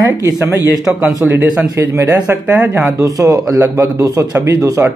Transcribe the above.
है कि इस समय ये stock consolidation phase में रह सकता है, जहां 200 लगभग 226 228।